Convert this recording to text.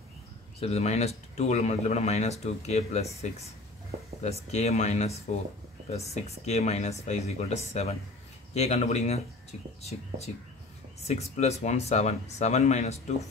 So இது minus 2 உள்ள multiply பண்ணால் minus 2k plus 6 plus k minus 4 plus 6k minus 5 is equal to 7. K கண்டுபிடிங்க. Sick sick sick. 6 plus 1 7, 7 minus 2.